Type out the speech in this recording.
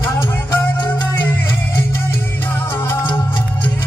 हर घर में।